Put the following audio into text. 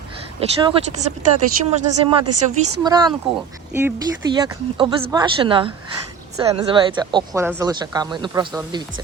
Якщо ви хочете запитати, чим можна займатися в 8 ранку і бігти як обезбашена, це називається охота за лишаками. Ну просто вам дивіться.